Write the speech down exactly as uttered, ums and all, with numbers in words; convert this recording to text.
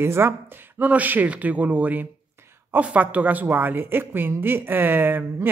Non ho scelto i colori, ho fatto casuali e quindi eh, mi